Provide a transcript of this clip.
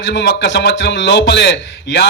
ఒక్క సంవత్సరం లోపలే.